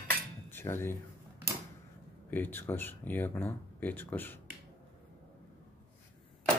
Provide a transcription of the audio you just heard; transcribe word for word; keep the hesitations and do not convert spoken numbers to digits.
अच्छा जी, पेचकस, ये अपना पेचकस।